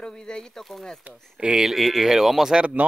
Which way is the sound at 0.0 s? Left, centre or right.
Centre.